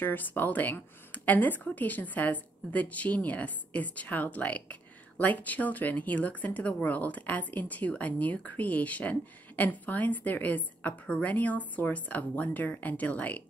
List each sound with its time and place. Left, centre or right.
0.0 s speech: left